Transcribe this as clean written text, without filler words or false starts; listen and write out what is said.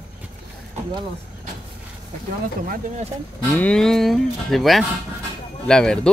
Aquí van los tomates, mira, ¿están? Sí fue. La verdura.